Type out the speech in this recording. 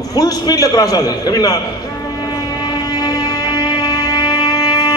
Full ஸ்பீட்ல cross ஆகுது. எப்படின்னா.